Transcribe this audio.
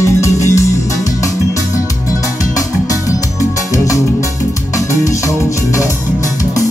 De vie. Un jour, il changera.